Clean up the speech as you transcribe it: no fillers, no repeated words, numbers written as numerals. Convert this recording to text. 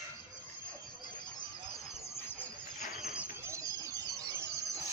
(no speech)